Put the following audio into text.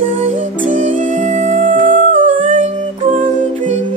Chiếu ánh quang vinh.